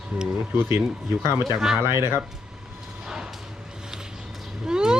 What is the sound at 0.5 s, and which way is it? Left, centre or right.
Speech, right.